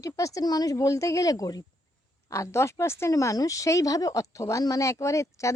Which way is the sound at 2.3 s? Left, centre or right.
Left.